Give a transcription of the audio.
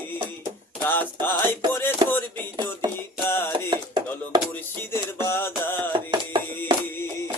রাস্তায় পরে ধরবি যদি তারে, চলো মুর্শিদের বাজারে।